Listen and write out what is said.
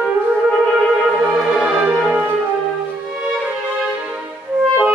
(no speech)